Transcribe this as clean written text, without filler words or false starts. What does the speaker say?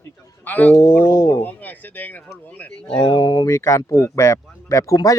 โอ้ เสื้อแดงนะพ่อหลวงเนี่ย โอ้ มีการปลูกแบบคลุมผ้า